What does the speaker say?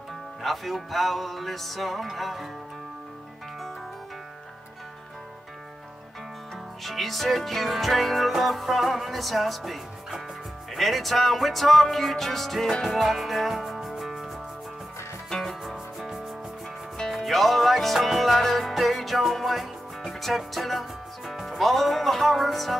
And I feel powerless somehow. She said, you drain the love from this house, baby, and anytime we talk, you just hit lockdown. You're like some latter-day John Wayne, protecting us from all the horrors of